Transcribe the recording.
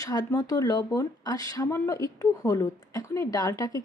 স্বাদ মতো লবণ আর সামান্য একটু হলুদ। এখন এই ডালটাকে